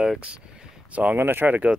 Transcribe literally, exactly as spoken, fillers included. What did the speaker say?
So I'm gonna try to go